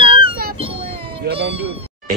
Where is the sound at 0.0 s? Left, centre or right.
Centre.